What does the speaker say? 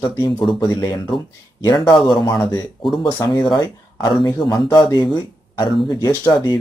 கஷ்டத்தையும் கொடுப்பதில்லை என்றும், இரண்டாவது வரமானது குடும்ப சமேதராய் அருள்மிகு மந்தாதேவி அருள்மிகு ஜேஷ்டாதேவி.